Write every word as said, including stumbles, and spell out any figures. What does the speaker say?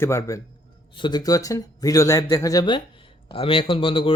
পারবেন। সো দেখতে পাচ্ছেন, ভিডিও লাইভ দেখা যাবে। আমি এখন বন্ধ করে।